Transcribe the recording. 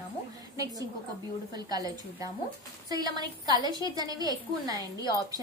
Next ఇంకొక beautiful colour చూద్దాము. So ఇలా మనకి కలర్ షేడ్స్ అనేవి ఎక్కువ ఉన్నాయండి ఆప్షన్.